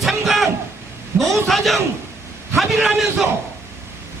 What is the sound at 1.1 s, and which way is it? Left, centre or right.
Speech, right.